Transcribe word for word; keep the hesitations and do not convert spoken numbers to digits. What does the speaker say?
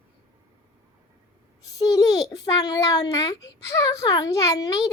ซิริฟังเรานะ พ่อของฉันไม่